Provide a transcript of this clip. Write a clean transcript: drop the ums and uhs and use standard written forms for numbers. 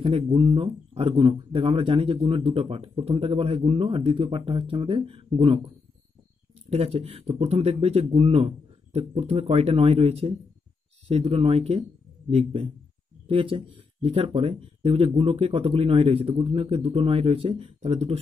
এখানে গুণ্য আর গুণক। দেখো আমরা জানি যে গুণের দুটো পার্ট, প্রথমটাকে বলা হয় গুণ্য আর দ্বিতীয় পার্টটা হচ্ছে আমাদের গুণক, ঠিক আছে। তো প্রথমে দেখবে যে গুণ্য, তো প্রথমে কয়টা নয় রয়েছে সেই দুটো নয়কে লিখবে, ঠিক আছে। লেখার পরে দেখবে যে গুণকে কতগুলি নয় রয়েছে, তো গুণকে দুটো নয় রয়েছে, তাহলে দুটো।